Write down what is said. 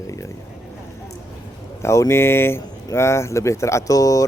Tahun ni lebih teratur.